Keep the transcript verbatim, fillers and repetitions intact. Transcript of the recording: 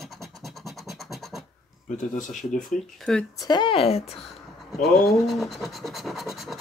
Peut-être un sachet de fric? Peut-être. Oh.